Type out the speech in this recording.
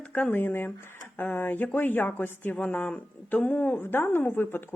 Тканини, якої якості вона. Тому в даному випадку.